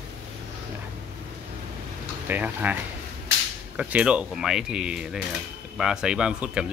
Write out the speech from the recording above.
TH2. Các chế độ của máy thì đây là 3 sấy 30 phút kèm.